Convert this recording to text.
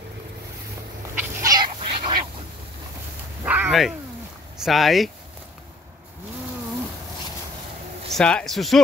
Ei, sai. Sai, Sussu.